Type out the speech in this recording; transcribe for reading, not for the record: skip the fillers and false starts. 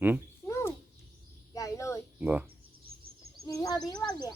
หืม นู่นใหญ่เลย บ่ มีเท่านี้ว่างเนี่ย